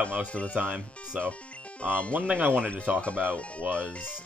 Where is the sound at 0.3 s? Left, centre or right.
Left.